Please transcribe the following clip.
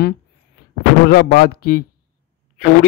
फिरोजाबाद की चूड़ी।